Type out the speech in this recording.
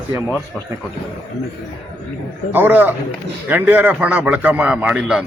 CM ಅವರು ಸ್ಪಷ್ಟನೆ ಕೊಟ್ಟಿದ್ದಾರೆ. ಅವರ NDRF ಹಣ ಬಳಕೆ ಮಾಡಿಲ್ಲ.